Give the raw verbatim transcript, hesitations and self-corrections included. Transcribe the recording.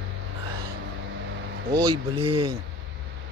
Ой, блин.